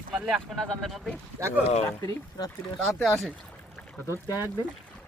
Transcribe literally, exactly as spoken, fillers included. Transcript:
মারলে আসবে না জানলার মধ্যে? এখন রাত্রি রাত্রি রাতে আসে। তো ধরতে হয় একদিন।